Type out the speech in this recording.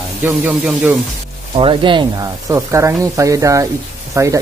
Jom, jom, jom, jom. Alright geng, so sekarang ni saya dah